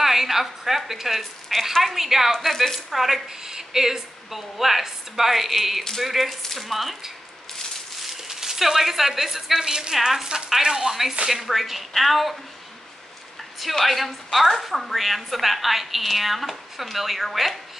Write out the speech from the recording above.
Line of crap, because I highly doubt that this product is blessed by a Buddhist monk. So like I said, this is going to be a pass. I don't want my skin breaking out. Two items are from brands that I am familiar with.